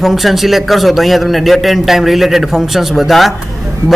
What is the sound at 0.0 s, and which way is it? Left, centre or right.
A man's voice, centre.